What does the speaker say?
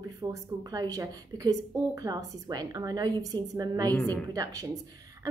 Before school closure, because all classes went, and I know you've seen some amazing productions.